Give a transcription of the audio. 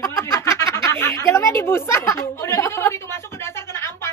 Jalannya di busa. Udah gitu begitu masuk ke dasar kena ampas.